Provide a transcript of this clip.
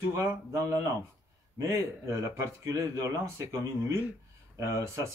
Tout va dans la lymphe. Mais la particularité de la lymphe, c'est comme une huile. Ça.